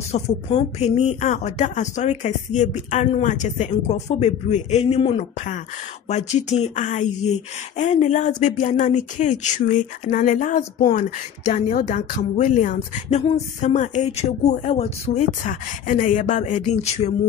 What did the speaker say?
Ɔsɔfopɔn panin a ɔda asɔre kɛseɛ bi ano a kyerɛ sɛ nkurɔfoɔ bebree anim no paa. Wagye din ayie. Ɛyɛ ne last baby anaa ne keetire anaa ne last born Daniel Duncan Williams ne ho nsɛm a ɛretwa gu wɔ Twitter ɛna yɛba ɛde nkyerɛmu.